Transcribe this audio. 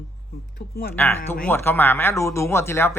ทุกงวด อ่ะทุกงวดเข้ามาไหมอ่ะดูงวดที่แล้ว